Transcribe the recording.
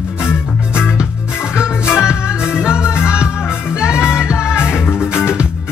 I couldn't stand another hour of daylight.